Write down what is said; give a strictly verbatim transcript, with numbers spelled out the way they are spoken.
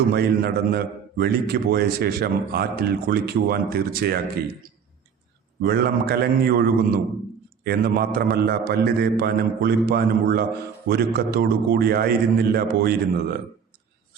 Mile നടന്ന് വെളിക്ക് പോയ ശേഷം ആറ്റിൽ കുളിക്കുവാൻ തീർച്ചയാക്കി. വെള്ളം കലങ്ങിയൊഴുകുന്നു എന്ന് മാത്രമല്ല, പല്ല് തേപ്പാനും കുളിപ്പാനുമുള്ള ഒരുക്കത്തോടു കൂടിയായിരുന്നില്ല പോയിരുന്നത്.